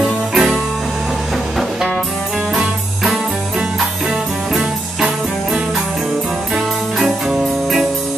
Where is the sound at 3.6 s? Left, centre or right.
Centre.